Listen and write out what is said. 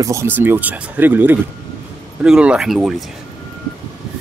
1509. رجلو رجلو رجلو، الله يرحم الوالدين.